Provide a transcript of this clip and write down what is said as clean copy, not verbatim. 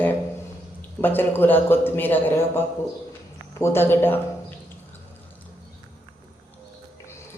బచ్చల కూర, కొత్తిమీర, కరివేపాకు, పూతగడ్డ.